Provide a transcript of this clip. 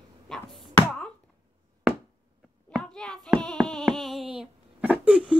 Now stomp. Now jazz hands.